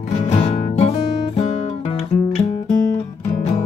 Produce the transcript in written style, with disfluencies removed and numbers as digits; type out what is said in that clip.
(no speech)